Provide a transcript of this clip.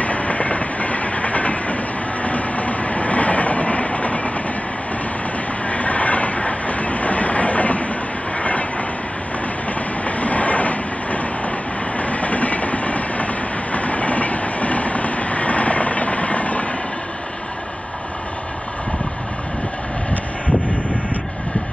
(no speech)